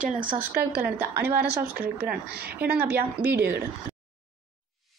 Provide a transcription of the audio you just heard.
Channel එක subscribe කරලා නැත්නම් අනිවාර්යෙන් subscribe කරන්න. එහෙනම් අපි යමු වීඩියෝ එකට.